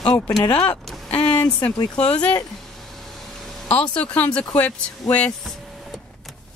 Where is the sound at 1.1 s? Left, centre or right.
Centre.